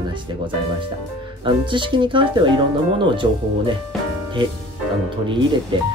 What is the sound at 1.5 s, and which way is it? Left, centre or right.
Speech, centre.